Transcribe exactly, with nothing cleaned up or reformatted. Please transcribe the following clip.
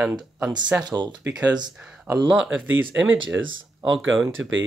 And unsettled because a lot of these images are going to be